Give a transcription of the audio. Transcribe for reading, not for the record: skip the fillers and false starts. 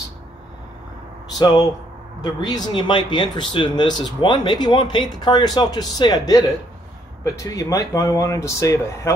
So the reason you might be interested in this is, one, maybe you want to paint the car yourself just to say I did it, but two, you might be wanting to save a hell